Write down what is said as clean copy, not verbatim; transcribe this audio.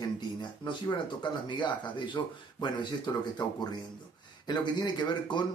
Argentina. Nos iban a tocar las migajas de eso. Bueno, es esto lo que está ocurriendo. En lo que tiene que ver con